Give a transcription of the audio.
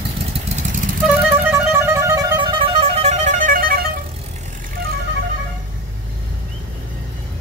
(no speech)